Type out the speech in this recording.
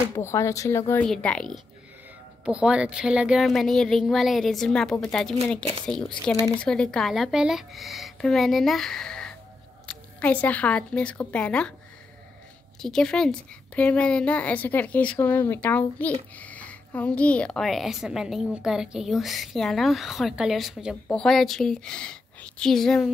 बहुत अच्छे लगा और ये डायरी बहुत अच्छे लगे। और मैंने ये रिंग वाला इरेजर मैं आपको बताती हूँ मैंने कैसे यूज़ किया। मैंने इसको निकाला पहले, फिर मैंने ना ऐसे हाथ में इसको पहना, ठीक है फ्रेंड्स। फिर मैंने ना ऐसे करके इसको मैं मिटाऊँगी आऊँगी और ऐसे मैंने यूँ करके यूज़ किया ना। और कलर्स मुझे बहुत अच्छी चीज़ें।